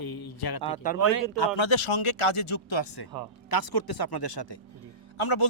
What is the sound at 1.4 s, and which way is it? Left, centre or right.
A man's voice, left.